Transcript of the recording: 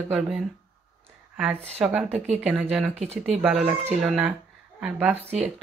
করবেন। আজ সকাল থেকে কেন যেন কিছুতেই ভালো লাগছিল না, আর ভাবছি একটু।